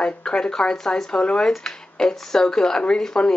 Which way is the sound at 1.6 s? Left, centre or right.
Centre.